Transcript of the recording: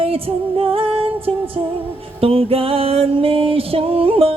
เท่านั้นจริงๆ ต้องการมีฉันไหม